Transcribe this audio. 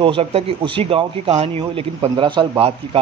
हो सकता है कि उसी गांव की कहानी हो, लेकिन 15 साल बाद की।